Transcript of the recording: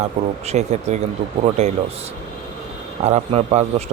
করুক, সেক্ষেত্রে কিন্তু পুরোটাই লস। আর আপনার 5-10টা।